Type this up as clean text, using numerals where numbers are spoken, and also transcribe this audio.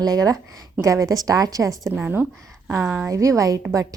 కదా, ఇంకా అవైతే స్టార్ట్ చేస్తున్నాను. ఇవి వైట్ బట్టలు.